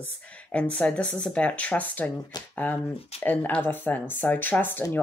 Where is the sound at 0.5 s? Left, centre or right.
Left.